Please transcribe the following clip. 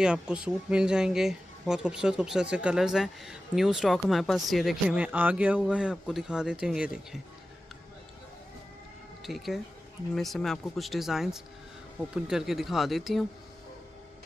आपको सूट मिल जाएंगे, बहुत खूबसूरत खूबसूरत से कलर्स हैं। न्यू स्टॉक हमारे पास ये देखें में आ गया हुआ है, आपको दिखा देते हैं। ये देखें, ठीक है, इनमें से मैं आपको कुछ डिज़ाइंस ओपन करके दिखा देती हूँ।